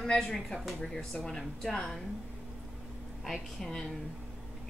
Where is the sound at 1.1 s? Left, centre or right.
Centre.